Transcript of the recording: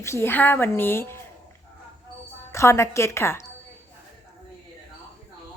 EP 5 วันนี้ ทอดนักเก็ตค่ะ